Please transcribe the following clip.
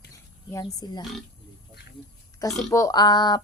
Yan sila. Kasi po,